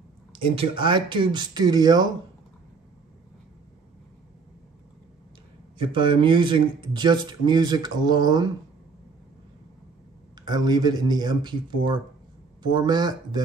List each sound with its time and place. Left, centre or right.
0.3 s speech: right
5.8 s speech: centre
10.4 s speech: centre